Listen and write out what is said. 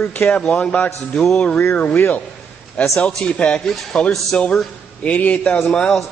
Cab, long box, dual rear wheel. SLT package, color silver, 88,000 miles.